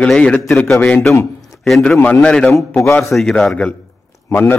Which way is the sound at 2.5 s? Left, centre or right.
Left.